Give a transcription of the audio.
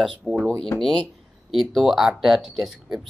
10 ini itu ada di deskripsi.